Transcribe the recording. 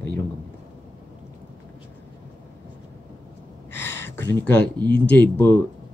이런 겁니다. 그러니까 이제 뭐.